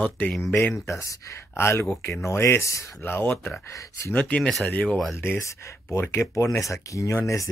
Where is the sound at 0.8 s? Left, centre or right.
Left.